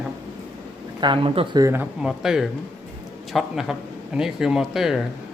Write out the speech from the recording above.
อาการมันก็คือนะครับมอเตอร์ ช็อตนะครับ อันนี้คือมอเตอร์